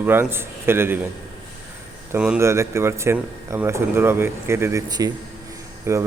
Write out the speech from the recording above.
Branch ফেলে দিবেন। তো বন্ধুরা দেখতে পাচ্ছেন আমরা সুন্দরভাবে কেটে দিচ্ছি। এভাবে।